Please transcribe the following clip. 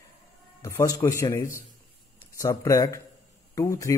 The first question is subtract 2 3.